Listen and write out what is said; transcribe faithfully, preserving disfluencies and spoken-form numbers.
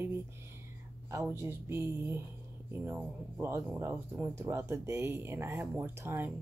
Maybe I would just be, you know, vlogging what I was doing throughout the day, and I had more time.